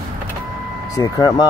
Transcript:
See the current